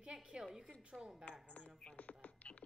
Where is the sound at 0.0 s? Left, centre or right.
Centre.